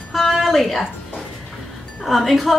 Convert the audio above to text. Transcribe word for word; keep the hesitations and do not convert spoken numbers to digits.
Hi, Lita. Um, enclosed.